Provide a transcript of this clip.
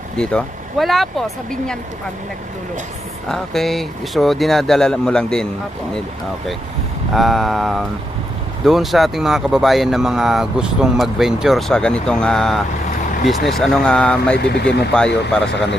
Dito? Wala po, sa Biñan po kami nagluluwas. Ah, okay. So dinadala mo lang din. Opo. Okay. Doon sa ating mga kababayan na mga gustong mag-venture sa ganitong business, ano nga maibibigay mong payo para sa kanila?